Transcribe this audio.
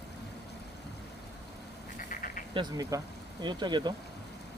됐습니까? 이쪽에도.